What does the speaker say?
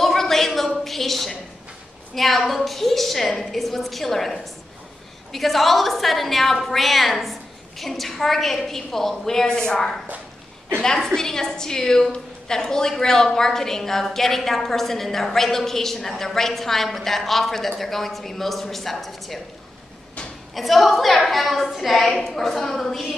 Overlay location. Now, location is what's killer in this, because all of a sudden now brands can target people where they are. And that's leading us to that holy grail of marketing of getting that person in the right location at the right time with that offer that they're going to be most receptive to. And so hopefully our panelists today, who are some of the leading